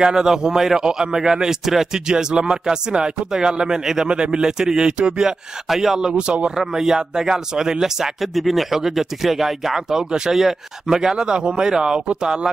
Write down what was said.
Magaalada Humayra oo ah magaalo istiraatiijiya, islamarkaasina ay ku dagaalameen ciidamada milatariga Etoobiya, ayaa lagu soo waramayaa dagaal socday 6 sac kadib inay xogaga Tigreega ay gacanta u gashay. Magaalada Humayra oo ku taala.